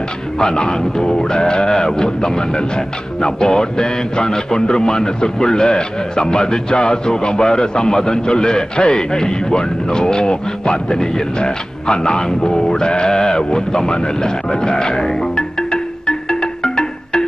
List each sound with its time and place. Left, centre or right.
0.4 s speech: left